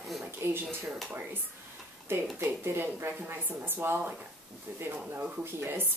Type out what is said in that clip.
In like Asian territories, they didn't recognize him as well. Like they don't know who he is.